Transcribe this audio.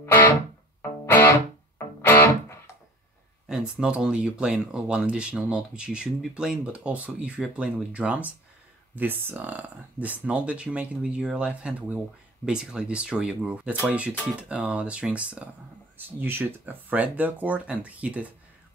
And not only you playing one additional note which you shouldn't be playing, but also if you're playing with drums, this note that you're making with your left hand will basically destroy your groove. That's why you should hit the strings, you should fret the chord and hit it.